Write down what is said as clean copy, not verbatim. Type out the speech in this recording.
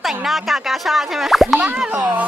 แต่งหน้ากากาชาใช่ไหม บ้าเหรอ?